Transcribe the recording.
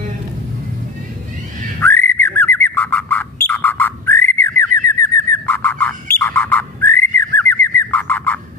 (no speech)